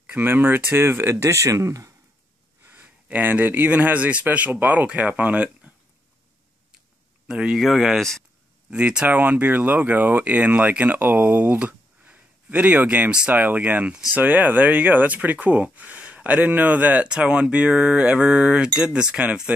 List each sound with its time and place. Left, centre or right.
0.2 s speech: right
2.7 s speech: right
7.2 s speech: centre
8.6 s speech: centre